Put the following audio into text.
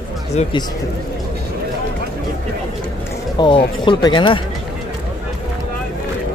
Zo'r kesibdi. Hop, qulf ekan a.